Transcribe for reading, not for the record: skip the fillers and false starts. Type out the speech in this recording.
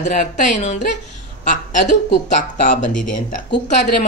ಅದರ ಅರ್ಥ ಏನು ಅಂದರೆ ಅದು ಕುಕ್ ಆಗ್ತಾ ಬಂದಿದೆ ಅಂತ. ಕುಕ್ ಆದರೆ.